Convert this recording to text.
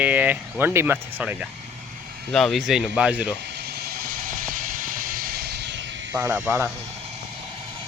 વંડી માથે સળેગા. જાઓ વિજયનો બાજરો પાણા પાણા.